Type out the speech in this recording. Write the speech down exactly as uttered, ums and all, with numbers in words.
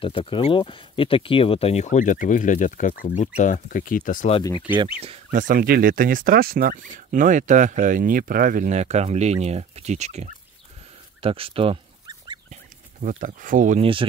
Это крыло. И такие вот они ходят, выглядят как будто какие-то слабенькие. На самом деле это не страшно, но это неправильное кормление птички. Так что вот так. Фу, не жри.